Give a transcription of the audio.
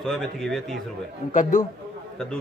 सोया मेथी की भी है 30 रुपये। कद्दू? कद्दू।